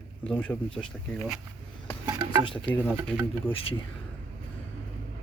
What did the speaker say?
No to musiałbym coś takiego na odpowiedniej długości.